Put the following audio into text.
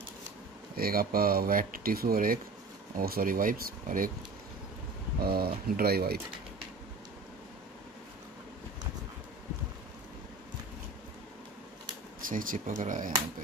एक आपका wet tissue और एक, ओ सॉरी वाइप्स और एक ड्राई वाइप। सही चिपक रहा है यहाँ पे।